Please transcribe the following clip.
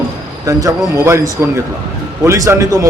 त्यांच्याकडून मोबाईल हिसकावून घेतला. पोलिसांनी तो.